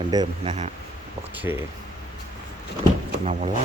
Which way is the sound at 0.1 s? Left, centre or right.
Centre.